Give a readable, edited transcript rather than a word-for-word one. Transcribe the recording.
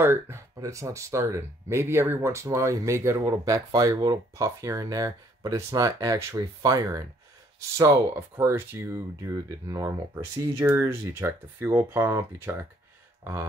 But it's not starting. Maybe every once in a while you may get a little backfire, a little puff here and there, but it's not actually firing. So, of course, you do the normal procedures. You check the fuel pump, you check